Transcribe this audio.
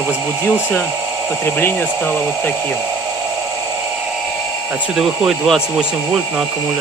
Возбудился, потребление стало вот таким. Отсюда выходит 28 вольт на аккумулятор.